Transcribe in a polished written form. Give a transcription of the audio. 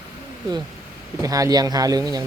เออ สิไปหาเลี้ยงหาเรื่องอิหยัง